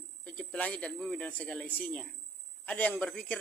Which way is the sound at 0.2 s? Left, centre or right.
Left.